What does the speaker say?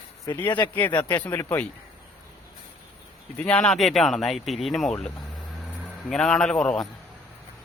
വലിയ ചക്ക ഇത് അത്യാവശ്യം വലിപ്പമായി. ഇത് ഞാൻ ആദ്യമായിട്ട് കാണുന്ന ഈ തിരീന് മുകളിൽ ഇങ്ങനെ കാണൽ കുറവാണ്.